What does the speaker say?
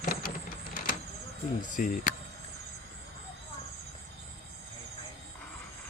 วิ่งสี่